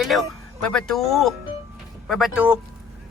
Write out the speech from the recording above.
เร็วๆเปิดประตู เปิดประตู